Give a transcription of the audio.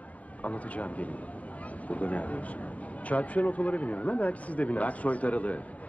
Anlatacağım, gelin. Burada ne arıyorsun? Çarpışan otolara biniyorum ben. Belki siz de Bırak binersiniz. soytarılığı.